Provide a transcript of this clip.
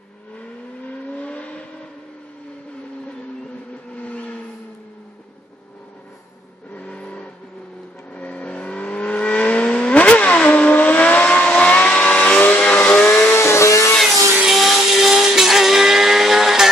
(no speech)